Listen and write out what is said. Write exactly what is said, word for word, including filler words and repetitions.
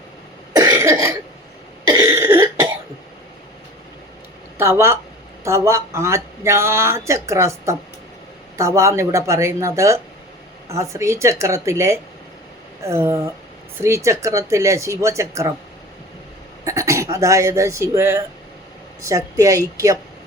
തവ തവ ആജ്ഞാചക്രസ്ഥം. തവ എന്നിവിടെ പറയുന്നത് ആ ശ്രീചക്രത്തിലെ ശ്രീചക്രത്തിലെ ശിവചക്രം, അതായത് ശിവ ശക്തി ഐക്യം.